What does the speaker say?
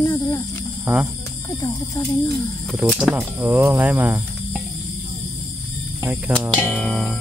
Hả? Cái đồ cho đến nào? Cái đồ cho nó. Lấy mà. Lấy cả.